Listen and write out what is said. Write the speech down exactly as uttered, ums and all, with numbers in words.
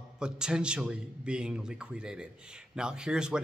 Potentially being liquidated. Now, here's what